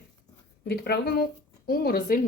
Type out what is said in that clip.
Відправимо у морозильну.